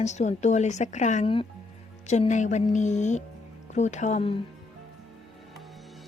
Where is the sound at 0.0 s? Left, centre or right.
Left.